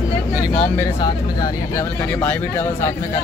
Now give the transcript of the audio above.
मेरी मॉम मेरे साथ में जा रही है, ट्रैवल कर रही है, भाई भी ट्रैवल साथ में कर।